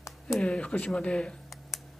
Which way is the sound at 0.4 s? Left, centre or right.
Left.